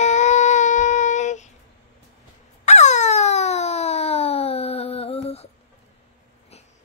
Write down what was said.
Oh!